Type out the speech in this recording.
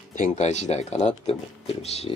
展開次第かなって思ってるし。